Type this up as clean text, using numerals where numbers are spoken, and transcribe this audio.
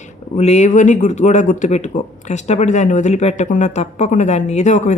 లేవని కూడా గుర్తుపెట్టుకో. కష్టపడి దాన్ని వదిలిపెట్టకుండా తప్పకుండా దాన్ని ఏదో ఒక విధంగా.